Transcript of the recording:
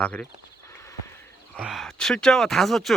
아, 그래? 아, 칠자와 5줄.